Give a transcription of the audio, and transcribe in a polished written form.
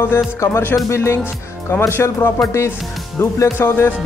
Houses, commercial buildings, commercial properties, duplex houses.